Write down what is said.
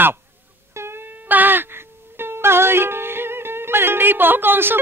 Ba, ba ơi, ba đừng đi bỏ con sao?